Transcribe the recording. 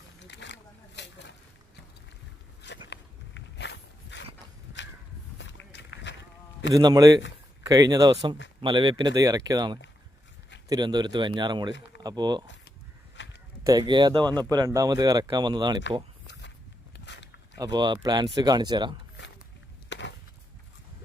ഇത് നമ്മൾ കഴിഞ്ഞ ദിവസം മലവേപ്പിന്റെ തൈ ഇറക്കിയതാണ് തിരുവനന്തപുരത്ത് വെഞ്ഞാറമൂട്. അപ്പോൾ തികയാതെ വന്നപ്പോൾ രണ്ടാമത് ഇറക്കാൻ വന്നതാണിപ്പോൾ. അപ്പോൾ ആ പ്ലാന്റ്സ് കാണിച്ചു തരാം.